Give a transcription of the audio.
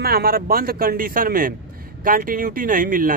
हमारा बंद कंडीशन में कंटिन्यूटी नहीं मिलना।